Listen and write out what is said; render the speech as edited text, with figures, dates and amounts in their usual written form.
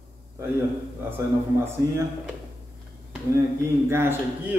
Tá aí, ó. Tá saindo a fumacinha. Vem aqui, encaixa aqui,